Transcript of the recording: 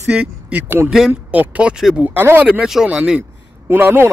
Say e condemn Untouchable. I no wan dey mention una name. Una know.